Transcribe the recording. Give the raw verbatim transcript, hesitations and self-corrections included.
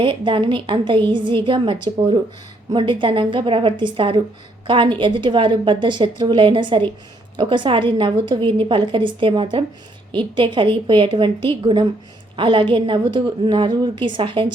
దానిని అంత ఈజీగా మర్చిపోరు, మొండితనంగా ప్రవర్తిస్తారు. కానీ ఎదుటివారు బద్ధ శత్రువులైనా సరే ఒకసారి నవ్వుతూ వీరిని పలకరిస్తే మాత్రం ఇట్టే కరిగిపోయేటువంటి గుణం. అలాగే నవ్వుతూ నలుగురికి సహాయం.